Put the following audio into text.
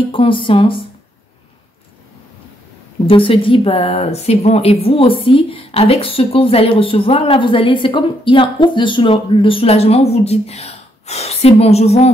Conscience de se dire, bah, c'est bon. Et vous aussi, avec ce que vous allez recevoir, là, vous allez, c'est comme, il y a un ouf de soulagement, vous dites, c'est bon, je vois.